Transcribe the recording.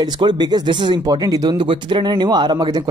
ಕೇಳಿಸ್ಕೊಳ್ಳಿ, because this is important. ಇದೊಂದು ಗೊತ್ತಿದ್ರೆ ನೀವು ಆರಾಮಾಗಿ.